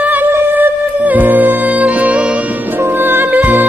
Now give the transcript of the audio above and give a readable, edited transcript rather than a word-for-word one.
นึกถึง ความหลั